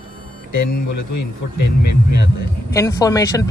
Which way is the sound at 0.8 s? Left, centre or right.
Left.